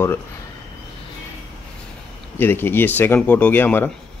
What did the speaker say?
और ये देखिए ये सेकंड कोट हो गया हमारा।